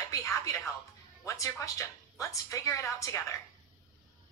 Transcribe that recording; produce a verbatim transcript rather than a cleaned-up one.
I'd be happy to help. What's your question? Let's figure it out together.